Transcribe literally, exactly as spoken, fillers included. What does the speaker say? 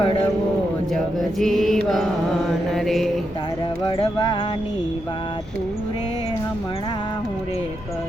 વડવો જગજીવન રે. તારા વડવાની વાતું રે હમણાં હું રે.